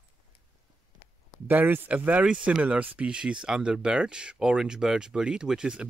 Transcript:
There is a very similar species under birch, orange birch bolete, which is a